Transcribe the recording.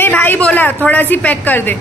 भाई बोला थोड़ा सी पैक कर दे।